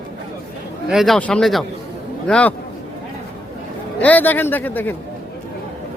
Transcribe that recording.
এই যাও, সামনে যাও, যাও। এই দেখেন দেখেন দেখেন।